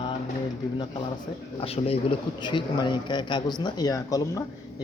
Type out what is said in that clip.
নীল, বিভিন্ন কালার আছে। আসলে এগুলো কুচ্ছুই মানে কাগজ না, কলম না।